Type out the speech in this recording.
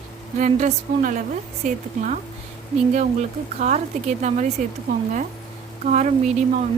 2.5 spoon அளவு சேர்த்துக்கலாம். நீங்கள் உங்களுக்கு காரத்துக்கு ஏற்ற மாதிரி சேர்த்துக்கோங்க. காரம் மீடியமாக.